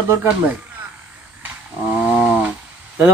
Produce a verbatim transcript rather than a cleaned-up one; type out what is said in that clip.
দরকার নাই। ও।